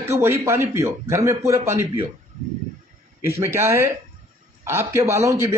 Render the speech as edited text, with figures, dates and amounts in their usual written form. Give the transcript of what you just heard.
वही पानी पियो, घर में पूरे पानी पियो। इसमें क्या है, आपके बालों की।